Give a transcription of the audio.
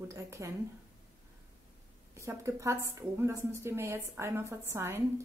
Gut erkennen. Ich habe gepatzt oben, das müsst ihr mir jetzt einmal verzeihen.